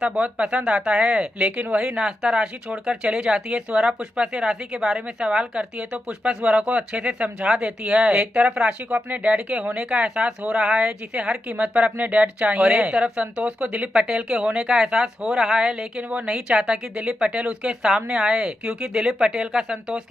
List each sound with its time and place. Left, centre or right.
0.2 s speech: right
2.0 s speech: centre
16.1 s speech: right
16.4 s speech: centre